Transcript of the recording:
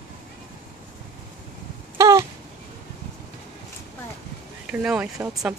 Ah! What? I don't know, I felt something.